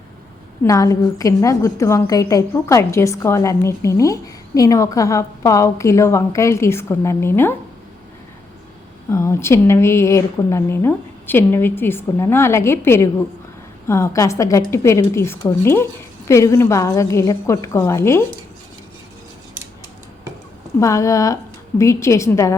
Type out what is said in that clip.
నాలుగు కింద గుత్తి వంకాయ టైపు కట్ చేసుకోవాలి అన్నిటిని. నేను ఒక పావు కిలో వంకాయలు తీసుకున్నాను. నేను చిన్నవి ఏరుకున్నాను, నేను చిన్నవి తీసుకున్నాను. అలాగే పెరుగు, కాస్త గట్టి పెరుగు తీసుకోండి. పెరుగుని బాగా గిలక కొట్టుకోవాలి. బాగా బీట్ చేసిన తర్వాత.